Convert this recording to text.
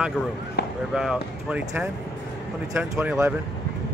Conga Room, right about 2010, 2011.